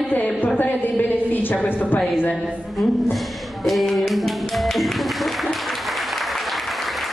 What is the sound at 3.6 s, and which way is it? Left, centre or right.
Music, centre.